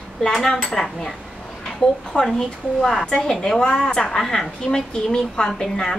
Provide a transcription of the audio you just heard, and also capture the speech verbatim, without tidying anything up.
และนำแฟลกเนี่ย คลุกคนให้ทั่ว จะเห็นได้ว่าจากอาหารที่เมื่อกี้มีความเป็นน้ำ